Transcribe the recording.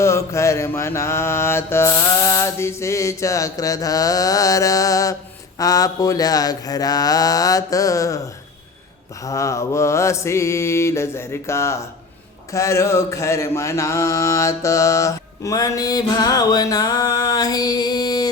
खरोखर मनात दिसे चक्रधर आपुल्या घरात. भाव असेल जर का खरोखर मनात. मनी भाव नाही.